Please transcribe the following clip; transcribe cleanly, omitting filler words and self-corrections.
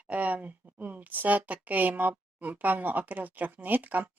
Це такий, певно, акрил трьохнитка.